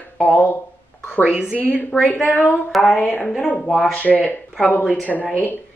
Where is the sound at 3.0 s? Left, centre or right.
Left.